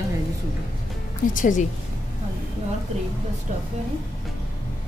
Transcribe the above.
है जी सूट। अच्छा जी। हाँ जी, प्योर क्रेप का स्टफ है।